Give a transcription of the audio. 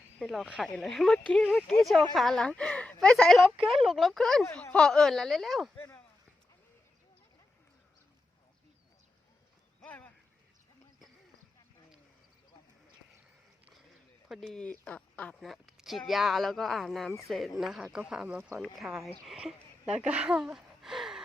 ไม่รอไข่เลย เมื่อกี้โชว์ขาหลัง ไปใส่ลบขึ้นลูกลบขึ้น พอเอิญแล้วเร็วๆพอดีอาบน้ำฉีดยาแล้วก็อาบน้ำเสร็จนะคะ ก็พามาผ่อนคลาย แล้วก็